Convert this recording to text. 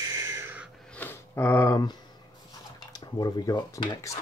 What have we got next?